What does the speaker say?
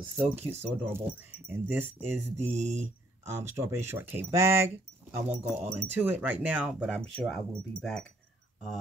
So cute, so adorable. And this is the strawberry shortcake bag. I won't go all into it right now, but I'm sure I will be back.